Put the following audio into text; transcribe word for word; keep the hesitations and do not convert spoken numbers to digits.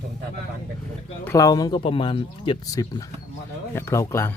เพลามันก็ประมาณเจ็ดสิบนะ เนี่ยเพลากลาง